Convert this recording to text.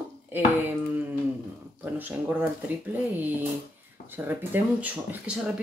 pues no se engorda el triple y se repite mucho. Es que se repite.